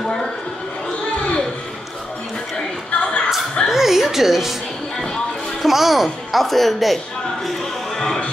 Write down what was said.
Hey, you just come on. Outfit of the day.